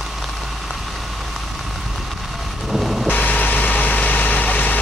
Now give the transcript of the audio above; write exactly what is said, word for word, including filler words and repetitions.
(no speech)